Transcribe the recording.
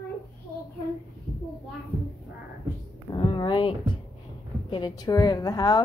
All right. Get a tour of the house.